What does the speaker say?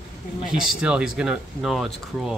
He's gonna, no, it's cruel.